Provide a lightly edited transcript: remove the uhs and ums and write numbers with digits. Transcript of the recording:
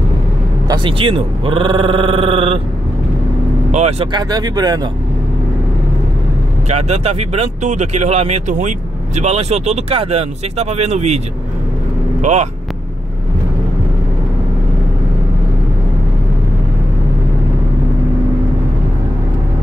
Tá sentindo? Ó, esse é o cardan vibrando, ó. O cardan tá vibrando tudo, aquele rolamento ruim desbalanceou todo o cardan. Não sei se dá pra ver no vídeo. Ó.